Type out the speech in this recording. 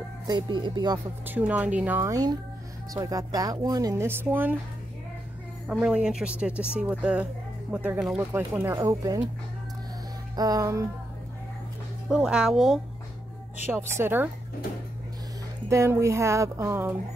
It'd be off of $2.99. So I got that one and this one. I'm really interested to see what they're going to look like when they're open. Little owl shelf sitter. Then we have